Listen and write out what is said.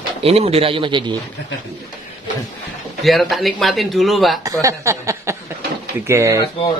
Ini mau dirayu Mas Dedi. Biar tak nikmatin dulu, Pak, prosesnya. Oke. Mas Pur.